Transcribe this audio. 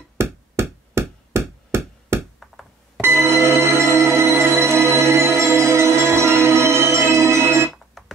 (no speech)